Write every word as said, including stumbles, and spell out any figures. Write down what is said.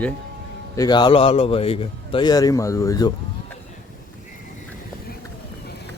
એ કે હાલો હાલો ભાઈ, કે તૈયારીમાં જ હોય જો.